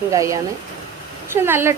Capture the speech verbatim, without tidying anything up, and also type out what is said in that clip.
കായാണ്. പക്ഷെ നല്ല.